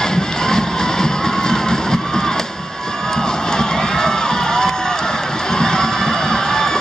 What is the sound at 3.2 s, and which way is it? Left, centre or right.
Crowd, centre.